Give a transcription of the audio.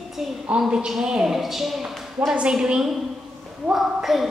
On the chair. On the chair. What are they doing? Walking.